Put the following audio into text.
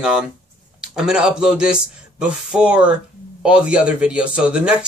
On. I'm going to upload this before all the other videos. So the next